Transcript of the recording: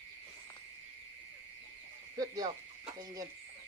เพื่อเดียวใจเย็นๆ